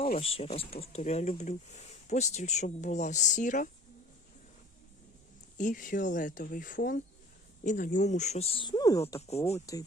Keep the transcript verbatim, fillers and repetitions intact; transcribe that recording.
Ще раз повторю, я люблю постіль, щоб була сіра і фіолетовий фон. І на ньому щось, ну, і отакого.